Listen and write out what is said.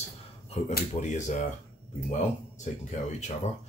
Hope everybody has been well, taking care of each other.